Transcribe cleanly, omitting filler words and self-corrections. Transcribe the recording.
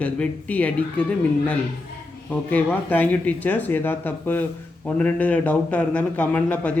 வெட்டி அடிக்குது மின்னல். ஓகேவா? Thank you teachers. ஏதாவது தப்பு ஒன்று ரெண்டு டவுட்டாக இருந்தாலும் கமெண்டில் பதிவு.